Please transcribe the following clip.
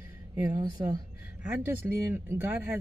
You know, so I'm just leaning. God has.